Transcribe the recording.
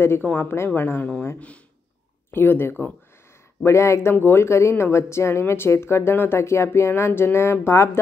तरीको आपणे बनानो है। यो देखो बढ़िया एकदम गोल करी ने वच्चे अणी में छेद कर देनो, ताकि आप है ना जने भाप।